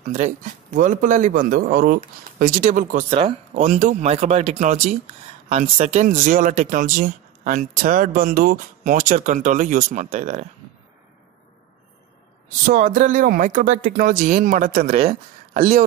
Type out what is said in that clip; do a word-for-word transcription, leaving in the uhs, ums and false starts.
ಅಂದರೆ ವರ್ಲ್ಪೂಲಲ್ಲಿ ಬಂದು ಅವರು ವೆಜಿಟೇಬಲ್ಗೋಸ್ಕರ ಒಂದು microbag technology and second zeolite technology and third ಬಂದು moisture control use ಮಾಡ್ತಾ ಇದ್ದಾರೆ. ಸೊ ಅದರಲ್ಲಿರೋ ಮೈಕ್ರೋಬ್ಯಾಗ್ ಟೆಕ್ನಾಲಜಿ ಏನು ಮಾಡುತ್ತೆ ಅಂದರೆ ಅಲ್ಲಿ.